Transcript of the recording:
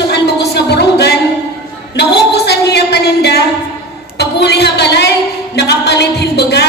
An bug-os nga Borongan, naubos an iya paninda. Pag-uli ha balay, nakapalit hin bugas.